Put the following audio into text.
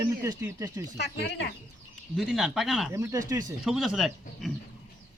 এমনি tasty tasty হয়েছে। দুই তিন লান পাকা না। এমনি টেস্টি হয়েছে। সবুজ আছে দেখ।